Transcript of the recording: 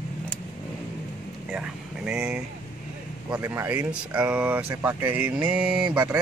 Ya, ini kuat 5 inch. Saya pakai ini baterai.